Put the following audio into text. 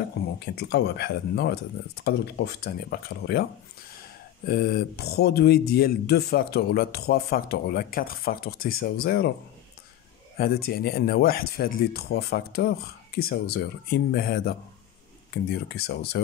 ممكن تلقاوها بحال هذا النوع، تقدروا تلقاو في الثانية بكالوريا. Produit ديال deux facteurs ولا 3 facteurs ولا 4 facteurs تيساوي zéro. هذا تعني ان واحد في هاد les 3 facteurs كيساوي zéro، اما هذا كنديرو كيساوي zéro.